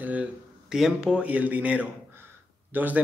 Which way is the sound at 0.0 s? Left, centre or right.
Right.